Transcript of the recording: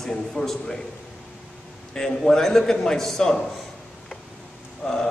In first grade. And when I look at my son,